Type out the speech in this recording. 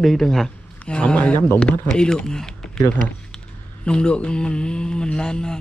Đi trơn hả? Dạ. Không ai dám đụng hết hả? Đi được. Đi được hả? Đụng được mình lên.